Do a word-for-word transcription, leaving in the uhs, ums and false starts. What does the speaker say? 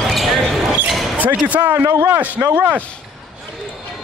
Take your time, no rush, no rush.